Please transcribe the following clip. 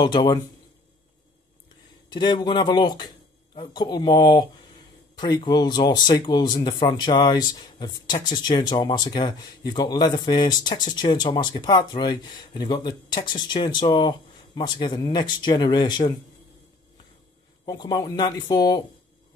All doing? Today we're going to have a look at a couple more prequels or sequels in the franchise of Texas Chainsaw Massacre. You've got Leatherface, Texas Chainsaw Massacre Part 3, and you've got the Texas Chainsaw Massacre The Next Generation. One come out in 94,